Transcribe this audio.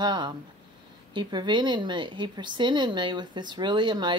Time. He presented me with this really amazing.